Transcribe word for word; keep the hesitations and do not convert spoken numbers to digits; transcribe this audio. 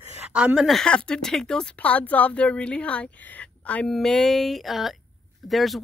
I'm gonna have to take those pods off. They're really high. I may, uh, there's